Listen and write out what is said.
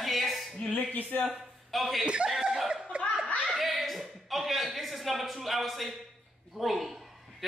Yes. You lick yourself? Okay, okay, this is number 2. I would say groom.